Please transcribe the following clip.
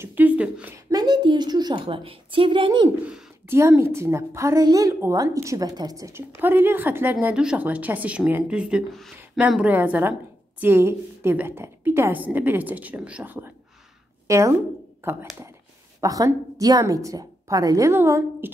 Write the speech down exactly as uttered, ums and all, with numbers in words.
Düzdür. Mənə deyir ki, uşaqlar, çevrənin diametrinə paralel olan iki vətər çəkin. Paralel xətlər nədir uşaqlar? Kəsişməyən, düzdür. Mən buraya yazaram C, D vətəri. Bir dənəsini də belə çəkirəm uşaqlar. L, K vətəri. Baxın, diametrə paralel olan iki